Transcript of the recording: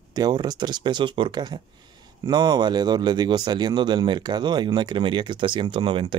Te ahorras 3 pesos por caja. No, valedor, le digo, saliendo del mercado hay una cremería que está a 190.